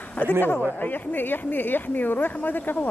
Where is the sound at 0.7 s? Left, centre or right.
Left.